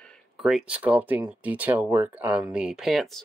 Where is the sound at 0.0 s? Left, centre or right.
Centre.